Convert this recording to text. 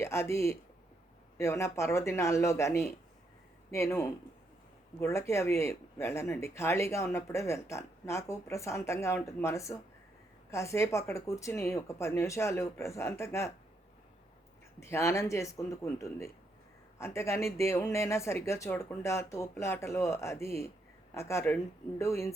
అది ఏమైనా పర్వదినాల్లో కానీ నేను గుళ్ళకి అవి వెళ్ళనండి. ఖాళీగా ఉన్నప్పుడే వెళ్తాను. నాకు ప్రశాంతంగా ఉంటుంది మనసు. కాసేపు అక్కడ కూర్చుని ఒక 10 నిమిషాలు ప్రశాంతంగా ధ్యానం చేసుకుందుకు ఉంటుంది. అంతేగాని దేవుణ్ణైనా సరిగ్గా చూడకుండా తోపులాటలో అది నాకు ఆ రెండు.